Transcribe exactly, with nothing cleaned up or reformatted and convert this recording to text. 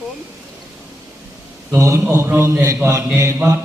ศูนย์อบรมเด็กก่อนเกณฑ์วัด